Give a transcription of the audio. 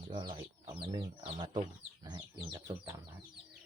ก็อร่อยเอามานึ่งเอามาต้มนะฮะกินกับส้มตำนะ